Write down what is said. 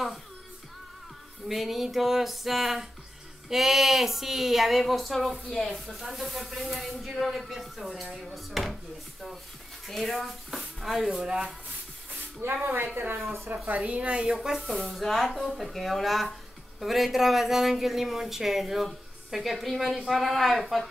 Benitos. Eh sì, avevo solo chiesto, tanto per prendere in giro le persone, avevo solo chiesto, vero? Allora, andiamo a mettere la nostra farina. Io questo l'ho usato perché ho la... dovrei travasare anche il limoncello, perché prima di fare la live ho fatto.